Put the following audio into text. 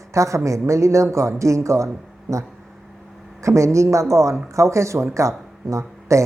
ถ้าเขมรไม่ริเริ่มก่อนยิงก่อนนะ เขมรยิงมาก่อนเขาแค่สวนกลับนะแต่